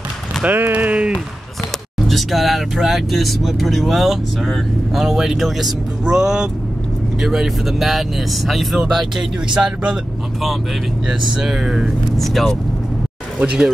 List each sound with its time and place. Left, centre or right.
0.4 s speech: right
2.0 s speech: centre
11.1 s speech: centre
13.4 s speech: centre